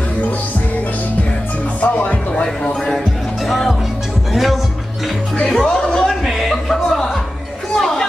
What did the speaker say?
Oh, I hit the white ball there. Oh. Hey, wrong one, man. Come on. Come on.